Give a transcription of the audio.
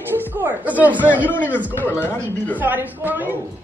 You score. That's what I'm saying. You don't even score. Like, how do you beat us? So I didn't score on you?